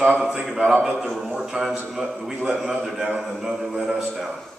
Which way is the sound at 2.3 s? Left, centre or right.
Right.